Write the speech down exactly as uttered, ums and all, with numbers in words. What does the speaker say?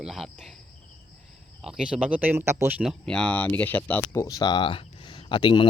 Lahat. Okay, so bago tayo magtapos, no, uh, mega shout out po sa ating mga